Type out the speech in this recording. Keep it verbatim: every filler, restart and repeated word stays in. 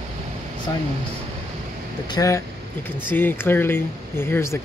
Silence. The cat, you can see clearly, he hears the